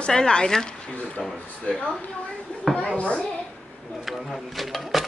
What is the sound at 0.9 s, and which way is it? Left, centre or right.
Speech, left.